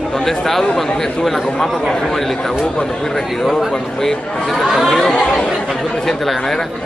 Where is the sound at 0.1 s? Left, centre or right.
Centre.